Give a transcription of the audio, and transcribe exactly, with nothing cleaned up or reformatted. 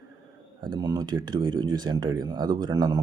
അത് മുന്നൂറ്റി എട്ട് രൂപ ഇരുപത്തഞ്ച് പൈസയാണ് ട്രേഡ് ചെയ്യുന്നത്. അത് ഒരെണ്ണം നമുക്ക്.